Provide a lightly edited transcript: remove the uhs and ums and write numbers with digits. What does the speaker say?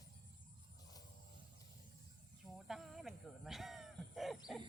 ชูตายมันเกิดมา